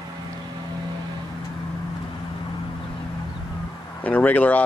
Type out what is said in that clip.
And a regular